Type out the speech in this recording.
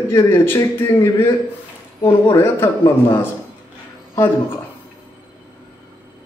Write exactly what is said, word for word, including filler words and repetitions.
Geriye çektiğin gibi onu oraya takman lazım. Hadi bakalım.